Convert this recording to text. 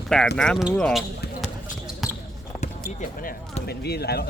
8นะไม่รู้หรอก พี่เจ็บปะเนี่ยผมเห็นพี่หลายรอบ